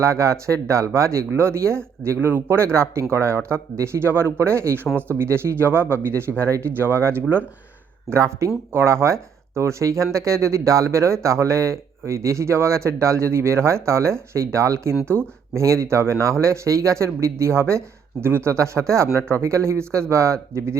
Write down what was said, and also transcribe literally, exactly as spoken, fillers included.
গাছের ডাল বা যেগুলো দিয়ে যেগুলোর উপরে গ্রাফটিং করা হয়, অর্থাৎ দেশি জবার উপরে এই সমস্ত বিদেশি জবা বা বিদেশি ভ্যারাইটির জবা গাছগুলোর গ্রাফটিং করা হয়। তো সেইখান থেকে যদি ডাল বেরোয়, তাহলে ওই দেশি জবা গাছের ডাল যদি বের হয় তাহলে সেই ডাল কিন্তু ভেঙে দিতে হবে, না হলে সেই গাছের বৃদ্ধি হবে দ্রুততার সাথে। আপনার ট্রপিক্যাল হিবিস্কাস বা যে বিদেশি।